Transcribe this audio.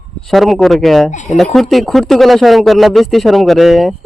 শরম করে কে? না খুঁড়তি খুঁড়তি গলা শরম করে না বেশি শরম করে?